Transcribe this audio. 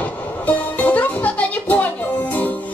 Вдруг кто-то не понял.